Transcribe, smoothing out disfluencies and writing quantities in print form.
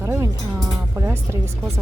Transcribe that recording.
Гривень, а поліестер і віскоза.